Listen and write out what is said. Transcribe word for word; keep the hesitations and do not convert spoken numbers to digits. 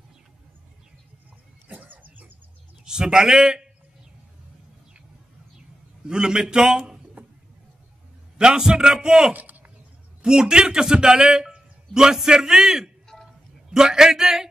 Ce balai, nous le mettons dans ce drapeau pour dire que ce balai doit servir, doit aider.